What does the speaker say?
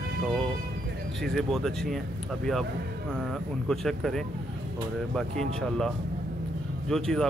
तो चीज़ें बहुत अच्छी हैं। अभी आप उनको चेक करें और बाकी इंशाल्लाह जो चीज़।